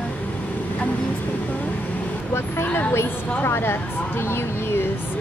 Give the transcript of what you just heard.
Unused paper. What kind of waste products do you use?